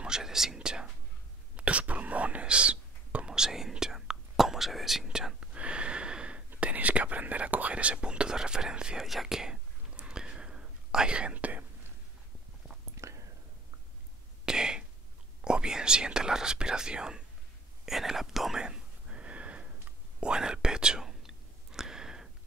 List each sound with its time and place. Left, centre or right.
0.0 s whispering: centre
3.3 s whispering: centre
5.0 s whispering: centre
12.9 s whispering: right
14.4 s throat clearing: centre
15.4 s speech: centre
17.8 s whispering: centre
18.6 s a sound: centre
20.2 s whispering: centre